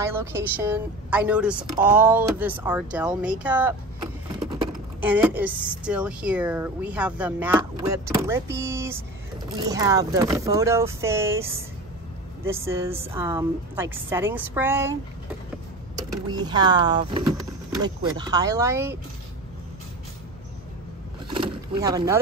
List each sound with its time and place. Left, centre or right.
0.0 s a woman's voice: centre
5.0 s a woman's voice: centre
16.0 s a woman's voice: centre
21.3 s vehicle: centre